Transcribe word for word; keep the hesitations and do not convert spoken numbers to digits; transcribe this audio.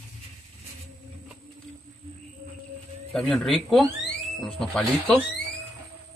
Está bien rico, con los nopalitos.